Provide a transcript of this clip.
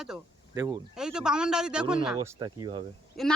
তো দেখুন, এই তো বাউন্ডারি দেখুন না অবস্থা কিভাবে।